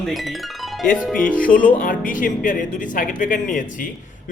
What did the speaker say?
দেখি। এসপি 16 আর 20 এম্পিয়ারে দুটি circuit breaker নিয়েছি।